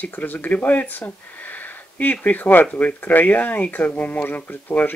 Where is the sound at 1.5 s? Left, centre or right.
Left.